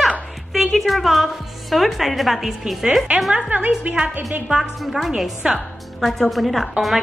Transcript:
So thank you to Revolve. So excited about these pieces. And last but not least, we have a big box from Garnier. So let's open it up. Oh my